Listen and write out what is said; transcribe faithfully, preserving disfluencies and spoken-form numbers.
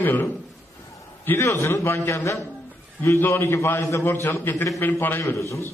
Gidiyorsunuz bankerden yüzde on iki faizle borç alıp getirip benim parayı veriyorsunuz.